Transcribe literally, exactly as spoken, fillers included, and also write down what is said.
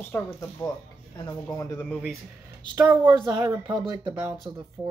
We'll start with the book, and then we'll go into the movies. Star Wars: The High Republic, The Balance of the Force.